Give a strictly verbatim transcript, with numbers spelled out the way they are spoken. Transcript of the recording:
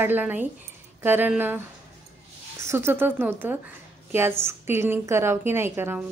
काढला नाही, कारण सुचतच नव्हतं की आज क्लिनिंग करावं की नाही करावं.